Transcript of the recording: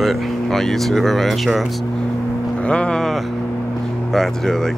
It on YouTube or my intros. I have to do it like